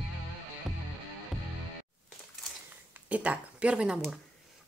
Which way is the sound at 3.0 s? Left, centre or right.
Right.